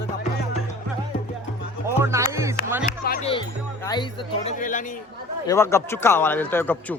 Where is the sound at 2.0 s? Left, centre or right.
Centre.